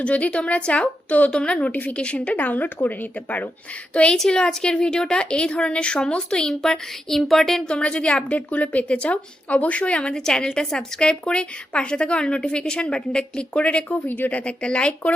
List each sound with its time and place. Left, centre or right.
0.0 s a woman's voice: left
1.3 s a woman's voice: centre
1.7 s speech: left
3.9 s a woman's voice: left
6.6 s a sound: centre
7.7 s a woman's voice: centre